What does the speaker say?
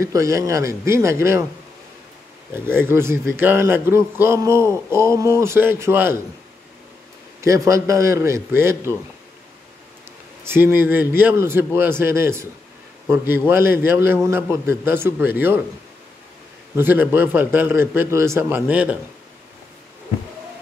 Allá en Argentina, creo, crucificado en la cruz como homosexual. Qué falta de respeto. Si ni del diablo se puede hacer eso, porque igual el diablo es una potestad superior. No se le puede faltar el respeto de esa manera.